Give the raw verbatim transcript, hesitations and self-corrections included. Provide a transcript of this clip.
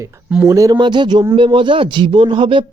মনের মাঝে জমবে মজা, জীবন হবে।